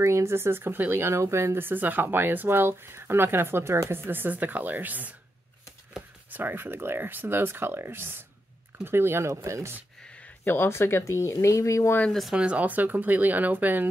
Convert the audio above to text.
Greens. This is completely unopened. This is a hot buy as well. I'm not going to flip through because this is the colors. Sorry for the glare. So those colors, completely unopened. You'll also get the navy one. This one is also completely unopened.